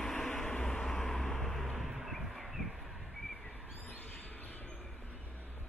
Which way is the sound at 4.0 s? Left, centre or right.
Left.